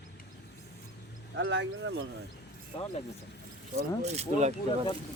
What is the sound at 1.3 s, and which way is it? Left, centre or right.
Speech, right.